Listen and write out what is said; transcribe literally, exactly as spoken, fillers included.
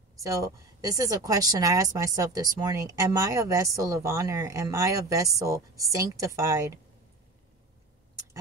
So this is a question I asked myself this morning. Am I a vessel of honor? Am I a vessel sanctified?